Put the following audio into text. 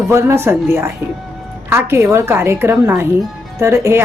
सुवर्ण संधी आहे. हा केवळ कार्यक्रम नाही, तर हे.